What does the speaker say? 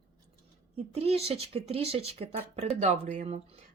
І трішечки-трішечки так придавлюємо.